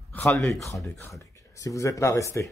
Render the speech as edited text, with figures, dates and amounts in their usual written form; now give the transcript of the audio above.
خليك خليك خليك. Si vous êtes là, restez.